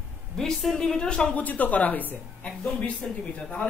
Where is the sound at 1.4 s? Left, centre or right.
Left.